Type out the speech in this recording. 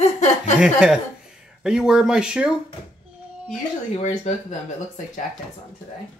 Are you wearing my shoe? Usually he wears both of them, but it looks like Jack has one today.